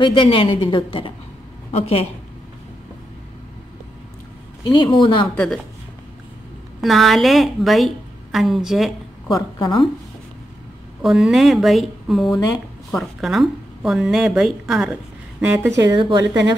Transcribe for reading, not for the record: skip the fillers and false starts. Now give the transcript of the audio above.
അപ്പോൾ ഇത് തന്നെയാണ് ഇതിന്റെ ഉത്തരം. ഓക്കെ, ഇനി മൂന്നാമത്തത് 4/5 കുറക്കണം, 1/3 കുറക്കണം, 1/6. നേരത്തെ ചെയ്തതുപോലെ തന്നെ.